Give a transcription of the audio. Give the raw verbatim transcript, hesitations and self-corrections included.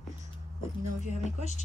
Let me know if you have any questions.